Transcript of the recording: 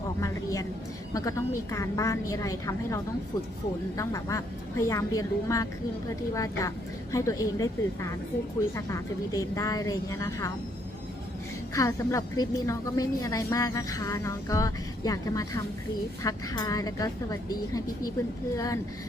ออกมาเรียน มันก็ต้องมีการบ้านมีอะไรทำให้เราต้องฝึกฝนต้องแบบว่าพยายามเรียนรู้มากขึ้น เพื่อที่ว่าจะให้ตัวเองได้สื่อสารพูดคุยภาษาสวีเดนได้อะไรเงี้ยนะคะ ค่ะสำหรับคลิปนี้น้องก็ไม่มีอะไรมากนะคะ น้องก็อยากจะมาทำคลิปทักทายแล้วก็สวัสดีให้พี่ๆเพื่อนๆ